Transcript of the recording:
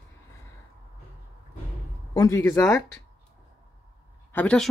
Und wie gesagt, habe ich das schon